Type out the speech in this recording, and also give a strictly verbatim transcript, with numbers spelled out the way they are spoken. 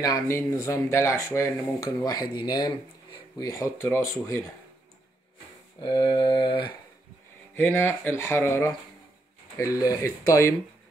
عاملين نظام دلع شوية، ان ممكن الواحد ينام ويحط راسه هنا. آه هنا الحرارة، ال- ال time.